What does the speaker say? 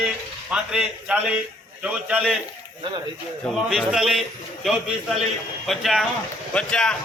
35, 40, 14 40, 45, 14 45, 50, 50.